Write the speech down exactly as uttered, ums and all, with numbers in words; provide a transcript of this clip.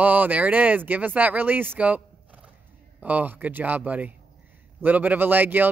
Oh, there it is. Give us that release, Scope. Oh, good job, buddy. A little bit of a leg yield.